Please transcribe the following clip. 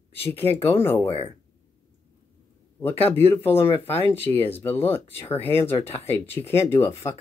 She can't go nowhere. Look how beautiful and refined she is, but look, her hands are tied. She can't do a fuck.